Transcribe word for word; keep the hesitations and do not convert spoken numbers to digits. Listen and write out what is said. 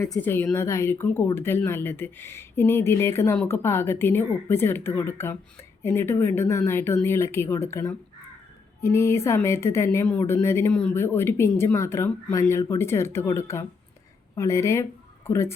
വെച്ച് ചെയ്യുന്നതായിരിക്കും കൂടുതൽ നല്ലത്. ഇനി ഇതിലേക്ക് നമുക്ക് പാകത്തിന് ഉപ്പ് ചേർത്ത് കൊടുക്കാം. എന്നിട്ട് വീണ്ടും നന്നായിട്ടൊന്ന് ഇളക്കി കൊടുക്കണം. ഇനി ഈ സമയത്ത് തന്നെ മൂടുന്നതിന് മുമ്പ് ഒരു പിഞ്ച് മാത്രം മഞ്ഞൾപ്പൊടി ചേർത്ത് കൊടുക്കാം. വളരെ കുറച്ച്.